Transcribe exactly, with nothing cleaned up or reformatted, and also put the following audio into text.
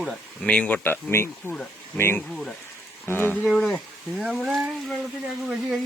മീൻകൊട്ട, മീൻ കൂടെ. മീൻ കൂടെ. ഇതിലെവിടെ ഇത് നമ്മുടെ വെള്ളത്തിലേക്ക് വെച്ച്.